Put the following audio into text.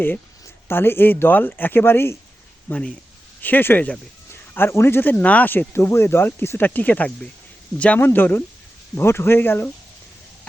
তাহলে এই দল একেবারেই মানে শেষ হয়ে যাবে। আর উনি যদি না আসে তবু এই দল কিছুটা টিকে থাকবে। যেমন ধরুন ভোট হয়ে গেল।